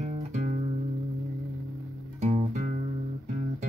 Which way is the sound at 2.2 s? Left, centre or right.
Right.